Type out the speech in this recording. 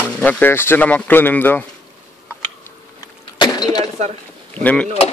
ಮತ್ತೆ ಎಷ್ಟು ಜನ ಮಕ್ಕಳು ನಿಮ್ಮದು? ಎರಡು ಸರ್. ನಿಮ್ಮ.